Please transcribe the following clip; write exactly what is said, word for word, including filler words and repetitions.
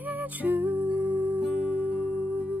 주.